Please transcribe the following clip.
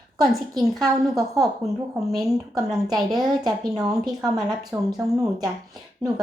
ก่อนสิกินข้าวหนูก็ขอบคุณทุกคอมเมนต์ทุกกำลังใจเด้อจ้ะพี่น้องที่เข้ามารับชมช่องหนูจ้ะหนูก็